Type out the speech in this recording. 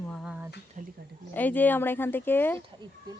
এই যে আমরা এখান থেকে।